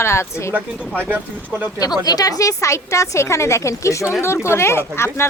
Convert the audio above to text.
আছে। এগুলা কিন্তু 5 ইয়ার্স ইউজ করলেও এবং এটার যে সাইডটা আছে এখানে দেখেন কি সুন্দর করে আপনার।